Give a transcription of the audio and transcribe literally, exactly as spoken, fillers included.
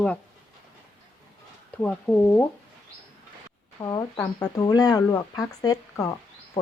ลวก ถั่วพู พอตำปลาทูแล้วลวกผักเสร็จก็